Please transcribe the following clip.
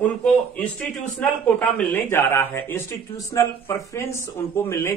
उनको इंस्टीट्यूशनल कोटा मिलने जा रहा है, इंस्टीट्यूशनल प्रेफरेंस उनको मिलने।